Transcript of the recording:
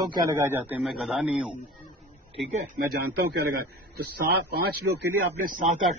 क्या लगाए जाते हैं, मैं गधा नहीं हूँ, ठीक है, मैं जानता हूँ क्या लगाए। तो 5 लोग के लिए आपने 7-8।